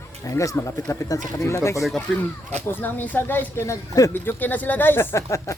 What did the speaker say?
Ayan guys, malapit-lapit na sa kanila guys. Kapin. Tapos na ang misa guys, kaya nag-video na sila guys.